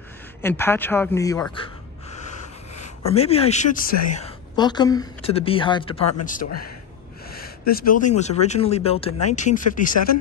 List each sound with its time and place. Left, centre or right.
0.4 s speech: centre
2.7 s speech: left